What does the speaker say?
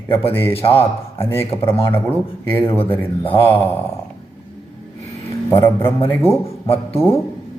ವ್ಯಪದೇಶಾತ್, ಅನೇಕ ಪ್ರಮಾಣಗಳು ಹೇಳಿರುವುದರಿಂದ. ಪರಬ್ರಹ್ಮನಿಗೂ ಮತ್ತು.